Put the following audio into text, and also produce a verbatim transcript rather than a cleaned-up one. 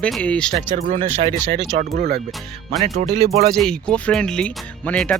এই স্ট্রাকচারগুলো সাইডে সাইডে চটগুলো লাগবে। মানে টোটালি বলা যায় ইকো ফ্রেন্ডলি, মানে এটা।